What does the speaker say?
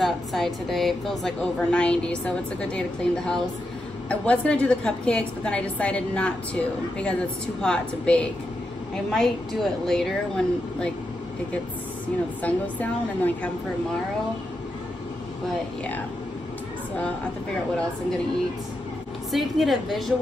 Outside today, it feels like over 90, so it's a good day to clean the house. I was gonna do the cupcakes, but then I decided not to because it's too hot to bake. I might do it later when like it gets, you know, the sun goes down and like have them for tomorrow. But yeah, so I'll have to figure out what else I'm gonna eat. So you can get a visual.